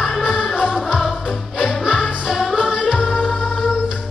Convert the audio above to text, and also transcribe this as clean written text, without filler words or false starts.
Armen omhoog en maak ze mooi rond.